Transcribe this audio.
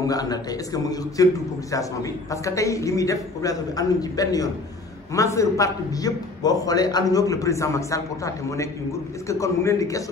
Nga àndal tey, est-ce que mu ngi séntu population bi? Parce que tey li muy def, population bi ànduñ ci benn yoon. Majeure partie bi yëpp, boo xoolee, ànduñu ak le président Macky Sall, pourtant te mu nekk ci nguur gi. Est-ce que kon mu ngi leen di gëstu?